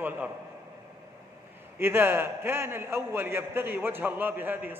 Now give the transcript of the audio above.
والأرض. إذا كان الأول يبتغي وجه الله بهذه.